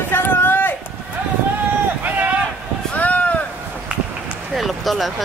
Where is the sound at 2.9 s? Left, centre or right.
Left.